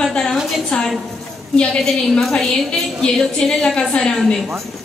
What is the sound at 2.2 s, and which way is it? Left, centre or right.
A woman's voice, centre.